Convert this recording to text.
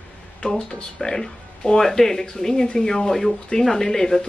Datorspel. Och det är liksom ingenting jag har gjort innan i livet.